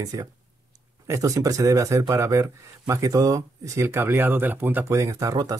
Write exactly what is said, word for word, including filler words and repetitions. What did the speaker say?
Esto siempre se debe hacer para ver más que todo si el cableado de las puntas pueden estar rotas.